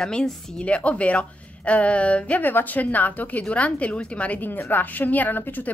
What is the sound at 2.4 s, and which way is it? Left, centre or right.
A woman's voice, left.